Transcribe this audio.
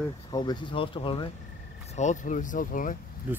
বেশি সাহসটা ভালো নয়, সাহস ভালো, বেশি সাহস ভালো নয়।